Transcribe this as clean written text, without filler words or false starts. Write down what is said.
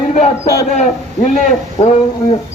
Railway ಆಗ್ತಾ ಇದೆ. ಇಲ್ಲಿ.